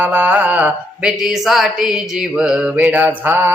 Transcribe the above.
भेटीसाठी जीव वेडा झाला.